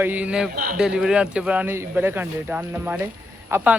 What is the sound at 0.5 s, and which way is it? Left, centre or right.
Speech, right.